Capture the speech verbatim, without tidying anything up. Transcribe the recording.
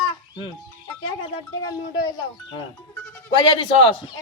হুম। একটা এক হাজার টাকা নোট হয়ে যাও। হ্যাঁ, কয়টা দিছস?